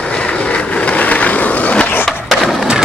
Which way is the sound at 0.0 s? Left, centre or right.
Left.